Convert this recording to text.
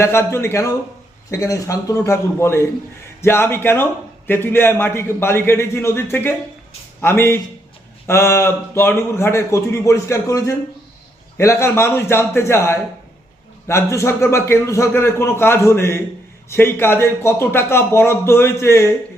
এলাকার জন্য কেন? সেখানে শান্তনু ঠাকুর বলেন যে আমি কেন তেঁতুলিয়ায় মাটি বালি কেটেছি নদীর থেকে, আমি তরণীপুর ঘাটের কচুরি পরিষ্কার করেছেন। এলাকার মানুষ জানতে চায় রাজ্য সরকার বা কেন্দ্র সরকারের কোনো কাজ হলে সেই কাজের কত টাকা বরাদ্দ হয়েছে।